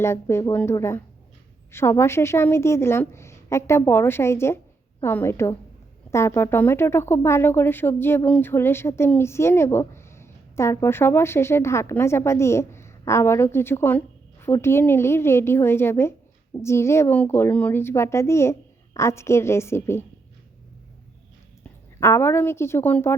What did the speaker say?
লাগবে বন্ধুরা। সবার শেষে আমি দিয়ে দিলাম একটা বড় সাইজের টমেটো। তারপর টমেটোটা খুব ভালো করে সবজি এবং ঝোলের সাথে মিশিয়ে নেব। তারপর সবার শেষে ঢাকনা চাপা দিয়ে আবারও কিছুক্ষণ ফুটিয়ে নিলেই রেডি হয়ে যাবে জিরে এবং গোলমরিচ বাটা দিয়ে আজকের রেসিপি। আবার আমি কিছুক্ষণ পর।